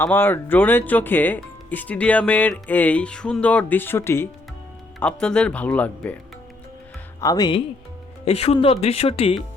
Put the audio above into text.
আমার ড্রোনের চোখে স্টেডিয়ামের এই সুন্দর দৃশ্যটি আপনাদের ভালো লাগবে। আমি এই সুন্দর দৃশ্যটি।